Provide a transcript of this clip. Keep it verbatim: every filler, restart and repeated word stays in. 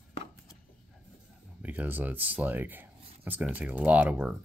Because it's like, that's gonna take a lot of work.